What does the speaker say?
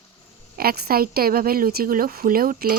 এক সাইডটা এভাবে লুচিগুলো ফুলে উঠলে।